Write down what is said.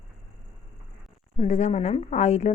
ముందుగా మనం ఆయిల్లో